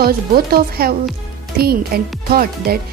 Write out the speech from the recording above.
Because both of have think and thought that.